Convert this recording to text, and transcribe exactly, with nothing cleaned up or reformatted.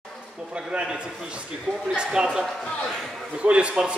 По программе технический комплекс ката выходит спортсмен.